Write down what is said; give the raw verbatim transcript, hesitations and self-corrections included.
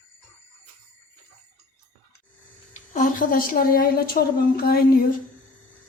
Arkadaşlar, yayla çorbam kaynıyor.